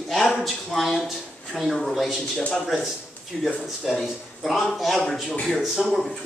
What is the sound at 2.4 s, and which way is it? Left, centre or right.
Speech, centre.